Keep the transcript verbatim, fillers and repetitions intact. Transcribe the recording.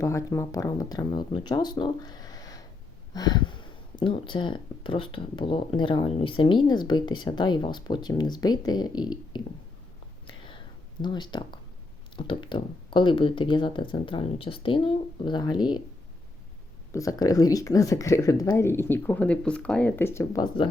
Багатьма параметрами одночасно. Ну, це просто було нереально. І самій не збитися, да, і вас потім не збити. І, і... Ну, ось так. Тобто, коли будете в'язати центральну частину, взагалі закрили вікна, закрили двері і нікого не пускаєте, щоб вас взагалі.